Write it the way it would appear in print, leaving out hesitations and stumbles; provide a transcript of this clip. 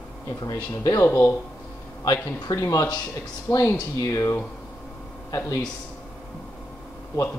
Information available, I can pretty much explain to you at least what the